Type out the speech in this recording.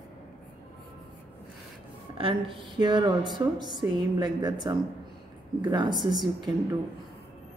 And here also same like that, some grasses you can do.